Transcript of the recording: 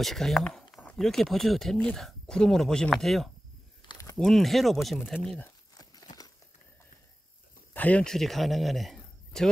보실까요? 이렇게 보셔도 됩니다. 구름으로 보시면 돼요. 운해로 보시면 됩니다. 다연출이 가능하네. 저.